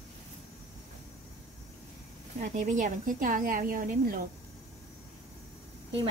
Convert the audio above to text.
Rồi thì bây giờ mình sẽ cho rau vô để mình luộc. Khi mà